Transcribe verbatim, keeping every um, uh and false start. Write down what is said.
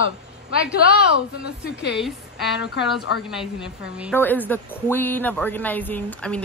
My clothes in the suitcase, and Ricardo's organizing it for me. Ricardo is the queen of organizing. I mean,